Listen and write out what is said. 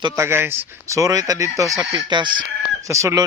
Ta guys. Suroy ta dito sa pikas sa sulod.